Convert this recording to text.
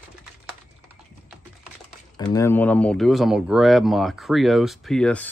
And then what I'm gonna do is I'm gonna grab my Krios PS